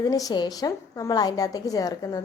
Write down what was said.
ഇതിന് ശേഷം നമ്മൾ അതിന്റെ അകത്തേക്ക് ചേർക്കുന്നത്.